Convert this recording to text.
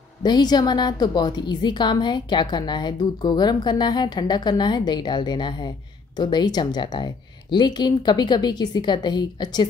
दही जमाना तो बहुत ही इजी काम है। क्या करना है, दूध को गर्म करना है, ठंडा करना है, दही डाल देना है तो दही जम जाता है। लेकिन कभी-कभी किसी का दही अच्छे